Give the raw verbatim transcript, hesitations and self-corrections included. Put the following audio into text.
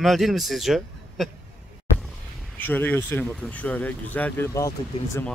Mükemmel değil mi sizce? Şöyle göstereyim bakın. Şöyle güzel bir Baltık Denizi.